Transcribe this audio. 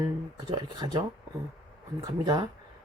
그죠? 이렇게 가죠. 갑니다.